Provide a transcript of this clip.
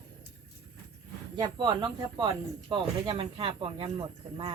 อย่าป่อนลงถ้าป่อนป่องแล้วอย่ามันคาป่องยันหมดขึ้นมา